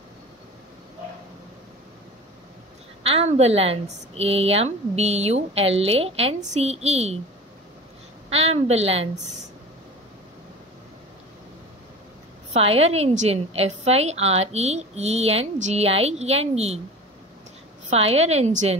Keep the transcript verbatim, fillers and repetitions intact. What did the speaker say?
Ambulance, A M B U L A N C E, ambulance. Fire engine, F I R E E N G I N E, fire engine.